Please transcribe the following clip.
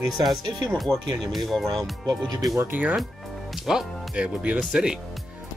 He says, if you weren't working on your medieval realm, what would you be working on? Well, it would be the city.